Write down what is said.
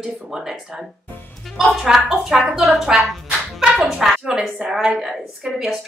Different one next time. Off track, off track, I've got off track. Back on track. To be honest, Sarah, it's going to be a